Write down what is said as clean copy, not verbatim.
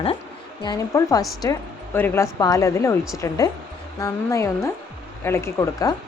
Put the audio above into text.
ഞാനിപ്പോൾ ഫസ്റ്റ് ഒരു ഗ്ലാസ് പാൽ അതിൽ ഒഴിച്ചിട്ടുണ്ട്. നന്നായി ഒന്ന് ഇളക്കി കൊടുക്കുക.